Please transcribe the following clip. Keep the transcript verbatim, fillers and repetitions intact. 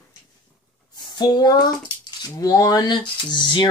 Four, one, zero.